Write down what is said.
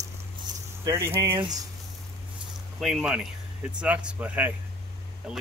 Dirty hands, clean money. It sucks, but hey, at least.